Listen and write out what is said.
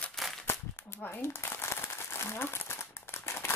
Rein. Ja.